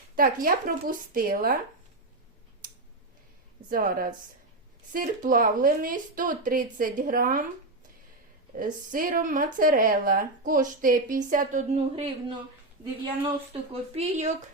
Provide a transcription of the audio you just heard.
Так, я пропустила. Зараз. Сир плавлений 130 грам з сиром моцарелла. Коштує 51 гривну 90 копійок.